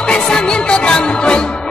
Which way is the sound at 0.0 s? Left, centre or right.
Centre.